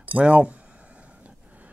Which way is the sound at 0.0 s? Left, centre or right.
Right.